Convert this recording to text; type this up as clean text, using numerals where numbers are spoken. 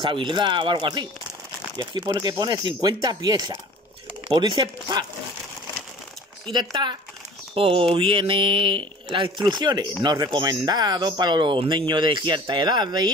Estabilidad o algo así. Y aquí pone que pone 50 piezas. Por dice pack. Y detrás pues viene las instrucciones. No recomendado para los niños de cierta edad.